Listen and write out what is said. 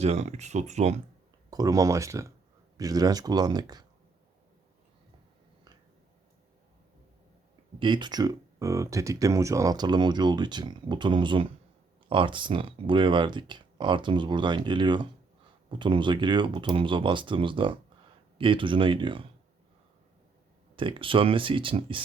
330 ohm koruma amaçlı bir direnç kullandık. Gate ucu tetikleme ucu, anahtarlama ucu olduğu için butonumuzun artısını buraya verdik. Artımız buradan geliyor. Butonumuza giriyor. Butonumuza bastığımızda gate ucuna gidiyor. Tek sönmesi için.